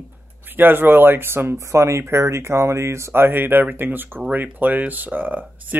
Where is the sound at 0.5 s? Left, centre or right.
Right.